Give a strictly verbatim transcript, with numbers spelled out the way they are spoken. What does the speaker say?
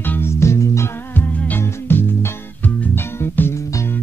Wasting time.